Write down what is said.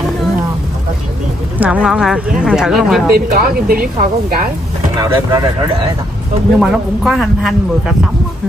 Nào không ngon hả? Ăn thử luôn hả? Kim tim có, kim tim với kho có một cái. Thằng nào đem ra đây nó để ta. Nhưng mà nó cũng có hanh hanh mùi cà sống á.